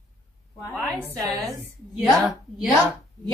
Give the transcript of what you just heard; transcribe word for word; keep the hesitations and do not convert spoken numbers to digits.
Y says Y, Y,